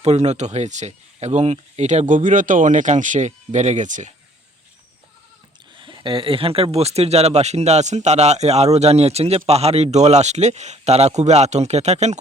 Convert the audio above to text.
পরিণত হয়েছে এবং এটার গভীরতা অনেকাংশে বেড়ে গেছে। এখানকার বস্তির যারা বাসিন্দা আছেন তারা আরও জানিয়েছেন যে পাহাড়ি ঢল আসলে তারা খুবই আতঙ্কে থাকেন।